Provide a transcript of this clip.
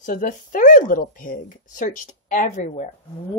So the third little pig searched everywhere.